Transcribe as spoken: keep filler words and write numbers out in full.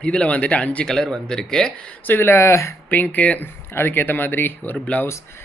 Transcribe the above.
இதில் வந்துட்டு அஞ்சு கலர் வந்திருக்கு. ஸோ இதில் பிங்க்கு, அதுக்கேற்ற மாதிரி ஒரு ப்ளவுஸ்.